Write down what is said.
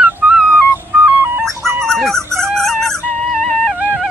(no speech)